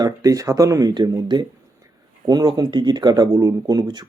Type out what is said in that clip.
4টে 57 মিনিটের মধ্যে কোনো রকম টিকিট কাটা বলুন, কোনো কিছু।